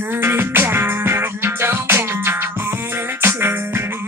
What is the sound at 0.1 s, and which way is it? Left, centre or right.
Music, right.